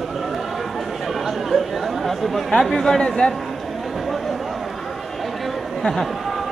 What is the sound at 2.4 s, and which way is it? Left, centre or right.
Speech, centre.